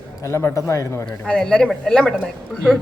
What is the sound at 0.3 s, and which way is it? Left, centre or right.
Speech, left.